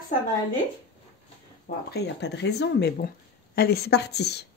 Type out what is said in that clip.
Ça va aller. Bon, après, il n'y a pas de raison, mais bon. Allez, c'est parti.